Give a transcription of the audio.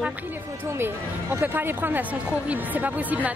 On a pris les photos mais on peut pas les prendre, elles sont trop horribles, c'est pas possible.